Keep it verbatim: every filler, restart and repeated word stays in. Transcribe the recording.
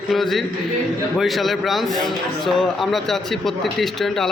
টেকনোলজির বরিশালের branch. So আমরা চাচ্ছি প্রত্যেকটি স্টুডেন্ট।